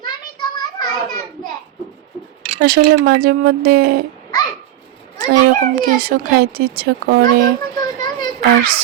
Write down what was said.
আসলে মাঝে মধ্যে এরকম কিছু খাইতে ইচ্ছা করে। আর।